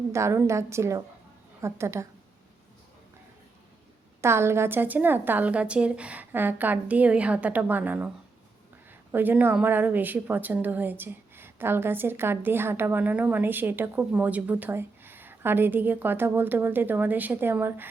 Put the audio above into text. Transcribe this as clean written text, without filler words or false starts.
দারুণ লাগছিল হাতাটা। তাল গাছ আছে না, তাল গাছের কাঠ দিয়ে ওই হাতাটা বানানো, ওই জন্য আমার আরও বেশি পছন্দ হয়েছে। তাল গাছের কাঠ দিয়ে হাতা বানানো মানে সেটা খুব মজবুত হয়। আর এদিকে কথা বলতে বলতে তোমাদের সাথে আমার।